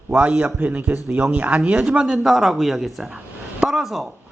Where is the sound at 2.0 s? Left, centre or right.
Centre.